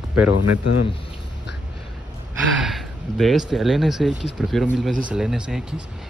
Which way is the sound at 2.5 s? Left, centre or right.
Centre.